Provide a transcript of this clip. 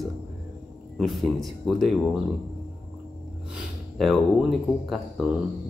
Infinity. O Day One é o único cartão.